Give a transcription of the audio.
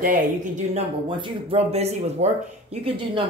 Day. You can do number one. If you're real busy with work, you could do number.